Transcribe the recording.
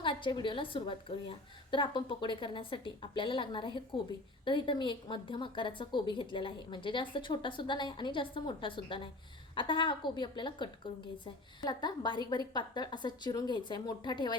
आजच्या व्हिडिओला सुरुवात करूया. तर आपण पकोडे करण्यासाठी आपल्याला लागणार आहे कोबी. तर इथं मी एक मध्यम आकाराचा कोबी घेतलेला आहे, म्हणजे जास्त छोटासुद्धा नाही आणि जास्त मोठासुद्धा नाही. आता हा कोबी आपल्याला कट करून घ्यायचा आहे. आता बारीक बारीक पातळ असा चिरून घ्यायचा आहे, मोठा ठेवायचा.